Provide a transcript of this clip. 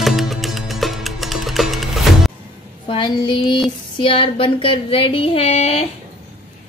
Finally सियार बनकर ready है।